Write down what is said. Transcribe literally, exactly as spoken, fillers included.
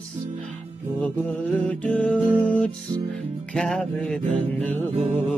Boogaloo dudes carry the news.